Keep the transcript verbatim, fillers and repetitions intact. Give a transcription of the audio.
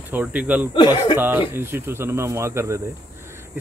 Theoretical first था institution में, हम वहाँ कर रहे थे।